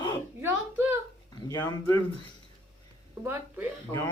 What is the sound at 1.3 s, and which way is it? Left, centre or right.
Speech, centre.